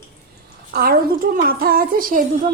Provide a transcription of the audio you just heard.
আরও দুটো মাথা আছে, সে দুটো।